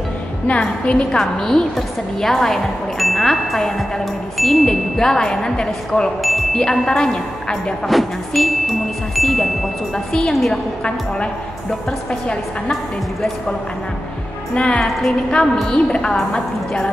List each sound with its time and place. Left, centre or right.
0.5 s a woman's voice: left
7.9 s music: centre
12.1 s a woman's voice: centre
14.5 s a woman's voice: left
14.8 s music: centre
15.7 s speech: centre